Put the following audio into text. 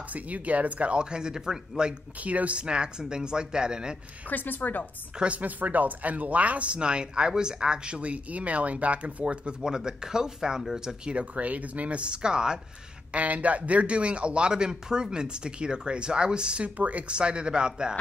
That you get. It's got all kinds of different like keto snacks and things like that in it. Christmas for adults. Christmas for adults. And last night I was actually emailing back and forth with one of the co-founders of KetoKrate. His name is Scott. And they're doing a lot of improvements to KetoKrate. So I was super excited about that.